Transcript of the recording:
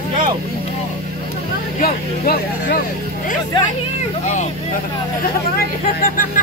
Go! Go, go, go. This right here. Oh.